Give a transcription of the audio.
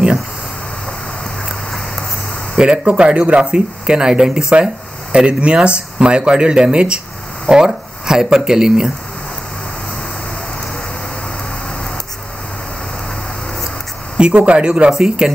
Electrocardiography can identify arrhythmias, myocardial damage or hyperkalemia. Echocardiography can